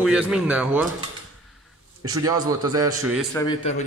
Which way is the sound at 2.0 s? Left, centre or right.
Centre.